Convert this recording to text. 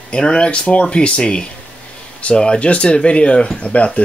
Internet Explorer PC. So I just did a video about this.